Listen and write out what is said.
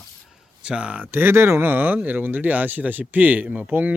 자, 대대로는 여러분들이 아시다시피 뭐.